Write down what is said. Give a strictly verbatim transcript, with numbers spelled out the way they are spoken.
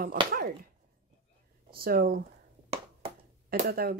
a card. So I thought that would